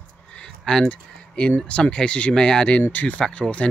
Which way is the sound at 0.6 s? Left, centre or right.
Centre.